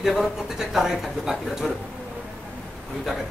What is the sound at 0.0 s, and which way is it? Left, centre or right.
Speech, centre.